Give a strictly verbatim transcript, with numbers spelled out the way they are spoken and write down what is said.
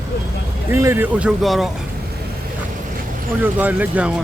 အင်္ဂလိပ်တွေအုပ်ချုပ်သွားတော့အုပ်ချုပ်သွားလက်ကျန်။